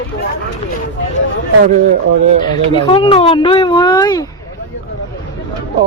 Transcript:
آره. มีห้องนอนด้วยเว้ย